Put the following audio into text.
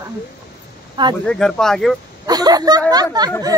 हाँ। मुझे घर पर आके।